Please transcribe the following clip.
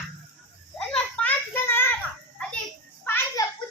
அந்த மாதிரி ஸ்பாஞ்ச் தான் நல்லா இருக்கும். அது ஸ்பாஞ்ச்ல.